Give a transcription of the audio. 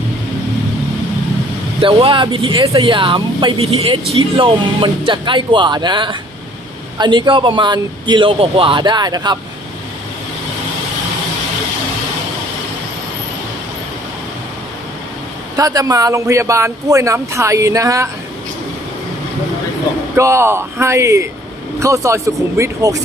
แต่ว่า BTS สยามไป BTS ชิดลมมันจะใกล้กว่านะฮะ อันนี้ก็ประมาณกิโลกว่าๆได้นะครับ ถ้าจะมาโรงพยาบาลกล้วยน้ำไทยนะฮะ ก็ให้เข้าซอยสุขุมวิท